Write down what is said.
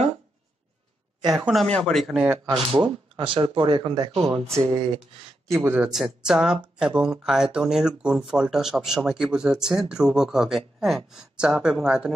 এখন আমি আবার এখানে আসব, আসার পরে এখন দেখো যে কি বোঝা যাচ্ছে, চাপ এবং আয়তনের গুণফলটা সবসময় কি বোঝা যাচ্ছে, ধ্রুবক হবে। হ্যাঁ, চাপ এবং আয়তনের।